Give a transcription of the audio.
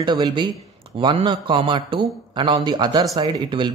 Will be 1 comma 2, and on the other side it will